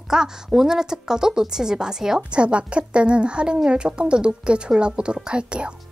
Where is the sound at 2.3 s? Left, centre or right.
Right.